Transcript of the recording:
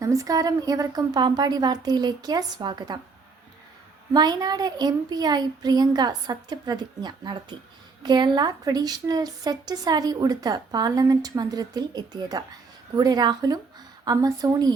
നമസ്കാരം, ഏവർക്കും പാമ്പാടി വാർത്തയിലേക്ക് സ്വാഗതം. വയനാട് എംപിയായി പ്രിയങ്ക സത്യപ്രതിജ്ഞ നടത്തി. കേരള ട്രഡീഷണൽ സെറ്റ് സാരി ഉടുത്ത് പാർലമെന്റ് മന്ദിരത്തിൽ എത്തിയത്. കൂടെ രാഹുലും അമ്മ സോണിയയും.